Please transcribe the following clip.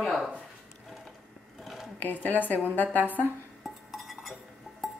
La otra. Ok, esta es la segunda taza.